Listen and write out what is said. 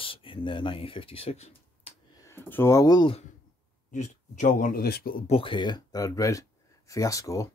In 1956. So I will just jog onto this little book here that I'd read, Fiasco.